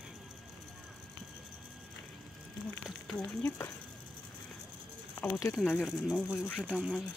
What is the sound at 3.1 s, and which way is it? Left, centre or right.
Speech, centre.